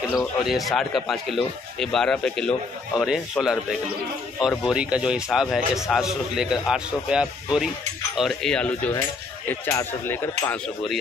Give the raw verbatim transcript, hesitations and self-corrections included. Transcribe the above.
Kilo और ये साठ का पाँच किलो, ये बारह रुपये किलो और ये सोलह रुपये किलो। और बोरी का जो हिसाब है ये सात सौ से लेकर आठ सौ रुपया बोरी और ये आलू जो है ये चार सौ से लेकर पाँच सौ बोरी।